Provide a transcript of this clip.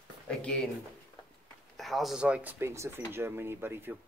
Again, houses are expensive in Germany, but if your